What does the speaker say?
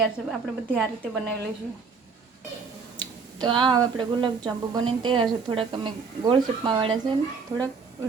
આપણે બધી આ રીતે બનાવી લઈશું. તો આ હવે આપણે ગુલાબજાંબુ બનીને તૈયાર છે. થોડાક અમે ગોળ શેપમાં વાળ્યા છે ને થોડાક.